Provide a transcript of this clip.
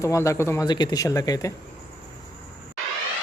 तुम्हाला दाखवतो माझं किती शिल्लक आहे ते.